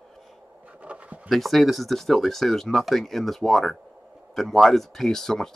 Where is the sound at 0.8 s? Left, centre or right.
Centre.